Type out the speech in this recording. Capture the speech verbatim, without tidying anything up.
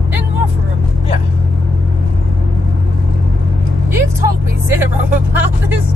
In Rotherham? Yeah. You've told me zero about this.